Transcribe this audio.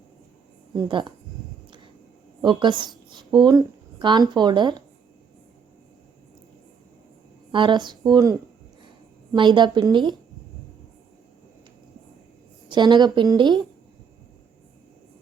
అంత. ఒక spoon corn powder, అర స్పూన్ మైదా పిండి, శనగపిండి.